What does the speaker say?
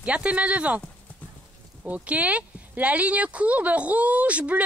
Garde tes mains devant. Ok. La ligne courbe rouge-bleu.